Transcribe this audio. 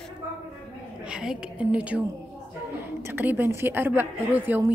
حق النجوم. تقريبا في 4 عروض يومية.